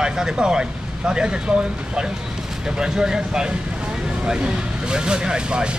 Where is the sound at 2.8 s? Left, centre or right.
Centre.